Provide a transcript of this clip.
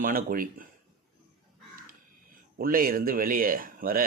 குழி. உள்ளே இருந்து வெளியே வர.